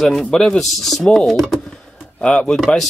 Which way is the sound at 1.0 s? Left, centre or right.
Centre.